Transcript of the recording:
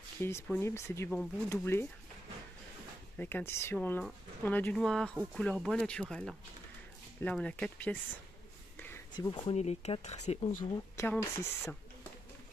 Qui est disponible, c'est du bambou doublé avec un tissu en lin. On a du noir aux couleurs bois naturel. Là, on a 4 pièces. Si vous prenez les 4, c'est 11,46 €.